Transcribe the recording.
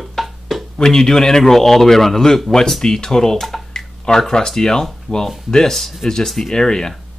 When you do an integral all the way around the loop, what's the total R cross dl? Well, this is just the area.